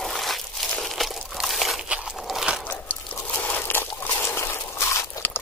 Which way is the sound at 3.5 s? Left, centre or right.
Left.